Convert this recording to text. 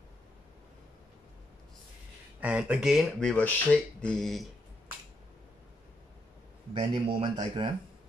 And again, we will shade the bending moment diagram.